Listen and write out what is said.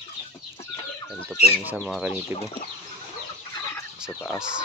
Ito pa yung isa mga kanitive, oh. Sa taas.